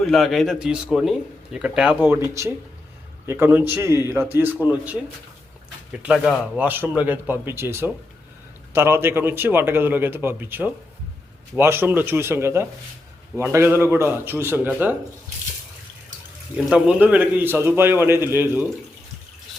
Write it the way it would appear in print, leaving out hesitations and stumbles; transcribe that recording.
ఇలాగైతే తీసుకొని ఇక్కడ ట్యాప్ ఒకటి ఇచ్చి ఇక్కడ నుంచి ఇలా తీసుకొని వచ్చి ఇట్లాగా వాష్రూమ్లోకి అయితే పంపించేసాం. తర్వాత ఇక్కడ నుంచి వంటగదిలోకి అయితే పంపించాం. వాష్రూమ్లో చూసాం కదా, వంటగదిలో కూడా చూసాం కదా. ఇంతకుముందు వీళ్ళకి ఈ సదుపాయం అనేది లేదు.